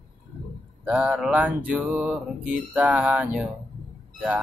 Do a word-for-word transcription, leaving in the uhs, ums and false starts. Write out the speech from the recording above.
Terlanjur kita hanyut.